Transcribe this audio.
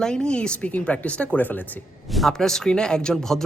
অনলাইনে এই স্পিকিং প্র্যাকটিসটা করে ফেলেছি। আপনার স্ক্রিনে একজন ভদ্র।